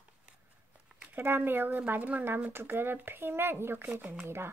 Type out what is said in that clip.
그 다음에 여기 마지막 남은 두 개를 피면 이렇게 됩니다.